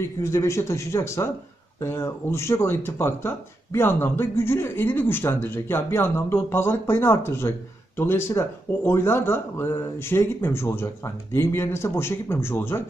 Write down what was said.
%2, %5'e taşıyacaksa oluşacak olan ittifakta bir anlamda gücünü, elini güçlendirecek. Yani bir anlamda o pazarlık payını arttıracak. Dolayısıyla o oylar da şeye gitmemiş olacak. Hani deyim yerine boşa gitmemiş olacak.